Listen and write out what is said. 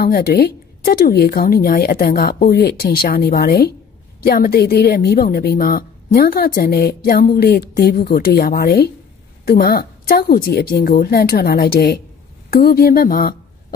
ငှက်တွေကြက်တူရွေးခေါင်းနီများရဲ့အတန်ကပို၍ထင်ရှားနေပါတယ်။ပြမသေးသေးတဲ့မီးပုံနှပြီးမှညကကြံတဲ့ပြောင်းမှုလေးသေးဘူးကိုတွေ့ရပါတယ်။သူမကြောက်ခုကြီးအပြင်ကိုလှမ်းထွက်လာလိုက်တဲ့ဂူအပြင်ဘက်မှာ။